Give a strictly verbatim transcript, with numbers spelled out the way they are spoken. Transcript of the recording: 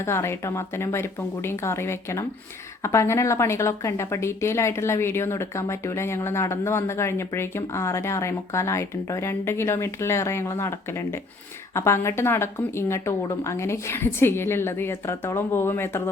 കറി കേട്ടോ. മത്തനും പരിപ്പും കൂടിയും കറി വെക്കണം. അപ്പോൾ അങ്ങനെയുള്ള പണികളൊക്കെ ഉണ്ട്. അപ്പോൾ ഡീറ്റെയിൽ ആയിട്ടുള്ള വീഡിയോ ഒന്നും എടുക്കാൻ പറ്റൂല. ഞങ്ങൾ നടന്ന് വന്ന് കഴിഞ്ഞപ്പോഴേക്കും ആറര ആറേ മുക്കാലായിട്ടുണ്ടോ. രണ്ട് കിലോമീറ്ററിലേറെ ഞങ്ങൾ നടക്കലുണ്ട്. അപ്പോൾ അങ്ങോട്ട് നടക്കും, ഇങ്ങോട്ട് ഓടും, അങ്ങനെയൊക്കെയാണ് ചെയ്യലുള്ളത്. എത്രത്തോളം പോകും, എത്രത്തോളം.